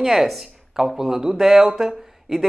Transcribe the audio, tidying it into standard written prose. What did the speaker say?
Calculando o delta e